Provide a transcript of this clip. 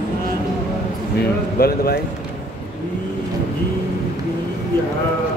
বলেন তো ভাই।